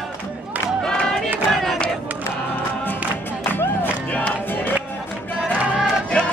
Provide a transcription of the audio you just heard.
Marihuana que fumar. Ya murió la cucaracha.